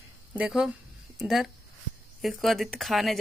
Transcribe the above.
देखो इधर इसको आदित्य खाने।